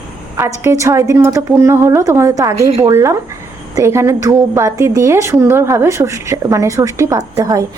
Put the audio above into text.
আজকে 6 দিন মতো পূর্ণ হলো, তোমাদের তো আগেই বললাম। তো এখানে ধূপ বাতি দিয়ে সুন্দরভাবে ষষ্ঠী পাততে হয়।